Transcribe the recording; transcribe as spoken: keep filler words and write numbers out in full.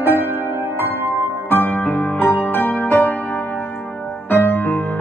(no speech)